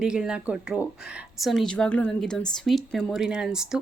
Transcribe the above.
ತಿಂಡಿಗಳನ್ನ ಕೊಟ್ಟರು. ಸೊ ನಿಜವಾಗ್ಲೂ ನನಗಿದೊಂದು ಸ್ವೀಟ್ ಮೆಮೊರಿನೇ ಅನಿಸ್ತು.